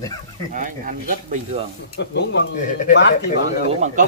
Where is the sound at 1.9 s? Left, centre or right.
Left.